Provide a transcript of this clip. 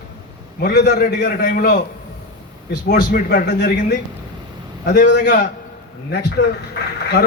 మురళీధర్ రెడ్డి గారి టైంలో ఈ స్పోర్ట్స్ మీట్ పెట్టడం జరిగింది. అదేవిధంగా నెక్స్ట్.